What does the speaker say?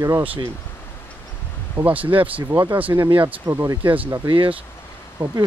Αφιερώσει ο βασιλεύς Ιβότας, είναι μία από τις προδωρικές λατρείες, ο οποίος